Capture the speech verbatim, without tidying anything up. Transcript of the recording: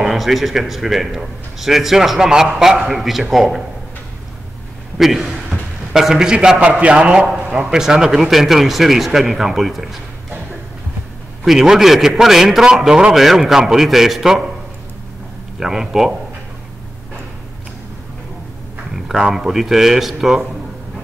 Non si dice scrivendolo. Seleziona sulla mappa, dice come. Quindi, per semplicità partiamo, no, pensando che l'utente lo inserisca in un campo di testo. Quindi vuol dire che qua dentro dovrò avere un campo di testo, vediamo un po', un campo di testo.